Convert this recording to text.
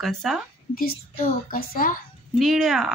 कसा? दिसतो कसा? निळ्या.